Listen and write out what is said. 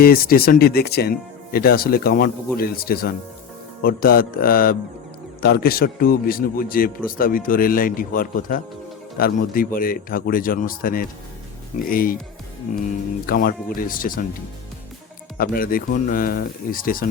যে স্টেশনটি দেখছেন এটা আসলে কামারপুকুর রেল স্টেশন, অর্থাৎ তারকেশ্বর টু বিষ্ণুপুর যে প্রস্তাবিত রেল লাইনটি হওয়ার কথা তার মধ্যেই পড়ে ঠাকুরের জন্মস্থানের এই কামারপুকুর রেল স্টেশনটি। আপনারা দেখুন এই স্টেশন।